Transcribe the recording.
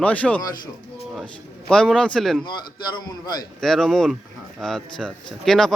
900। 900। কয় মন আনছিলেন? 13 মন ভাই। 13 মন। আচ্ছা আচ্ছা, কেনা।